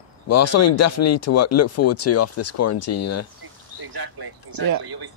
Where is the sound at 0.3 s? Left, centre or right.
Left.